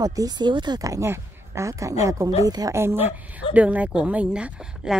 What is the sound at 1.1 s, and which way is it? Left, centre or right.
A woman's voice, right.